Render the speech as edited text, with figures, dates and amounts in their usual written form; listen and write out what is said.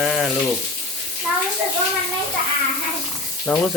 ลูก น้องรู้สึกว่ามันไม่สะอาด น้องรู้สึก